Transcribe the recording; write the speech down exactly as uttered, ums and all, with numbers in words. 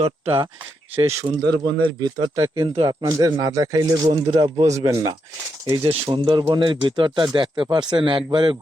ভিতরটা, সেই সুন্দরবনের ভিতরটা কিন্তু আপনাদের না দেখাইলে বন্ধুরা বুঝবেন না। এই যে সুন্দরবনের ভিতরটা দেখতে পারছেন একবারে।